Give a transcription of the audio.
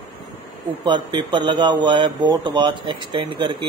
ऊपर पेपर लगा हुआ है boat watch extend करके।